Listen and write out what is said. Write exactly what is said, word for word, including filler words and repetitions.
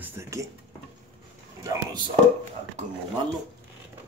Este aquí. Vamos a acomodarlo.